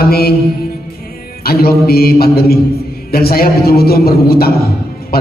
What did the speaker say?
Anjlok di pandemi dan saya betul-betul berhutang.